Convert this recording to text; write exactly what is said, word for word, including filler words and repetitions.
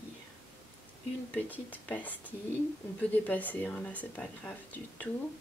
Une petite pastille. On peut dépasser, hein, là c'est pas grave du tout.